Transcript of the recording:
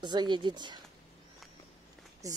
Заедет.